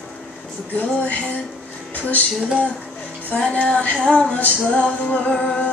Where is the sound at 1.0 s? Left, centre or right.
Left.